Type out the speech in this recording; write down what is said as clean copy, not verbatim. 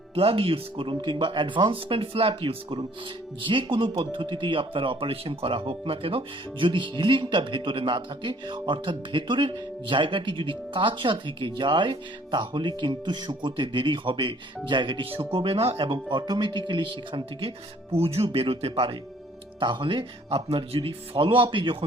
Plug use করুন কিংবা advancement flap use করুন, যে কোনো পদ্ধতিতেই আপনার অপারেশন করা হোক না কেন, যদি হিলিংটা ভেতরে না থাকে, অর্থাৎ ভেতরের জায়গাটি যদি কাঁচা থেকে যায়, তাহলে কিন্তু শুকোতে দেরি হবে, জায়গাটি শুকোবে না এবং অটোমেটিক্যালি সেখান থেকে পুঁজও বেরোতে পারে। তাহলে আপনার যদি ফলো আপে যখন